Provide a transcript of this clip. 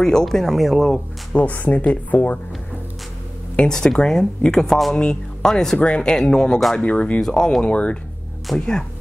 Open. I made a little snippet for Instagram. You can follow me on Instagram @normalguybeerreviews, all one word. But yeah,